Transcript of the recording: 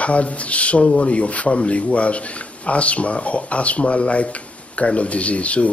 Had someone in your family who has asthma or asthma-like kind of disease. So